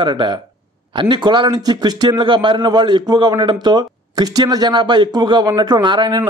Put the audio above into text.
అన్ని కులాల నుంచి క్రిస్టియన్లుగా మారిన వాళ్ళు ఎక్కువగా ఉండడంతో క్రిస్టియన్ల జనాభా ఎక్కువగా ఉన్నట్లు నారాయణన్.